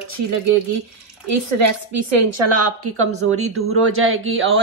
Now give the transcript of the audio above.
अच्छी लगेगी। इस रेसिपी से इंशाल्लाह आपकी कमज़ोरी दूर हो जाएगी। और।